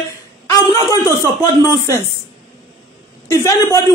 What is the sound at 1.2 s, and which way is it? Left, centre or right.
Speech, centre.